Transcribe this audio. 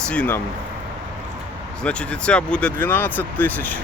Цінам. Значить, і ця буде 12 тисяч.